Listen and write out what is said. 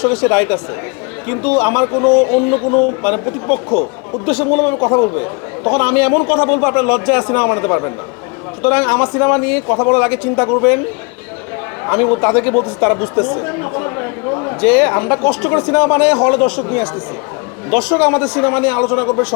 সে right আছে, কিন্তু আমার কোনো অন্য কোনো মানে প্রতিপক্ষ উদ্দেশ্যমূলকভাবে কথা বলবে, তখন আমি এমন কথা বলবো আপনার লজ্জায় সিনেমা বানাতে পারবেন না। সুতরাং আমার সিনেমা নিয়ে কথা বলার আগে চিন্তা করবেন। আমি তাদেরকে বলতেছি, তারা বুঝতেছে যে আমরা কষ্ট করে সিনেমা বানিয়ে হলে দর্শক নিয়ে আসতেছি, দর্শক আমাদের সিনেমা নিয়ে আলোচনা করবে।